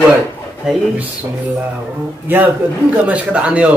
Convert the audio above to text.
Waay. Haye. Bismillah, yaabka adduunka meesha ka dhacanayo.